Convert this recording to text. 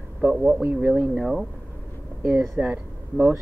But what we really know is that most